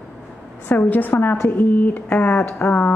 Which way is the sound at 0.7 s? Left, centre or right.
Left.